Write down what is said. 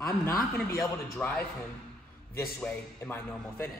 I'm not going to be able to drive him this way in my normal fitness.